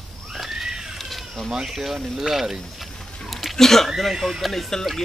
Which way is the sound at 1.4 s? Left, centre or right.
Right.